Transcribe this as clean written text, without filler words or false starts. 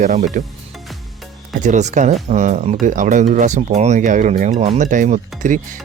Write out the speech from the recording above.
കയറാൻ പറ്റും. ഇച്ചിരി റിസ്ക്കാണ്. നമുക്ക് അവിടെ ഒരു പ്രാവശ്യം പോകണമെന്ന് എനിക്ക് ആഗ്രഹമുണ്ട്. ഞങ്ങൾ വന്ന ടൈം ഒത്തിരി.